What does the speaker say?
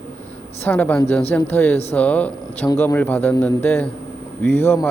산업안전센터에서 점검을 받았는데 위험.